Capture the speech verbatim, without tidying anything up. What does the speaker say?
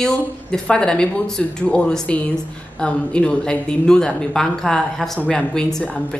The fact that I'm able to do all those things, um, you know, like they know that I'm a banker, I have somewhere I'm going to, I'm